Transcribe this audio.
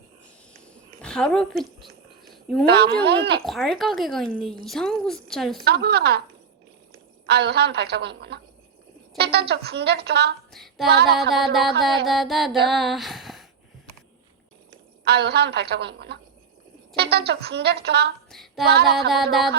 바로 옆에 용암지역 옆에 과일 가게가 있네. 이상한 곳에 차렸어. 아하. 아, 이거 사람 발자국이구나. 일단 저 붕대를 좀. 다다다다다다다다. 아, 이거 사람 발자국이구나. 일단 저 붕대를 좀. 다다다다.